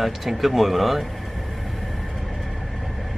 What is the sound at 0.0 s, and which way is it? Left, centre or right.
Speech, centre.